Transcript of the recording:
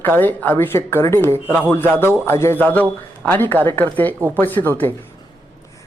काळे, अभिषेक कर्डिले, राहुल जाधव, अजय जाधव आणि कार्यकर्ते उपस्थित होते.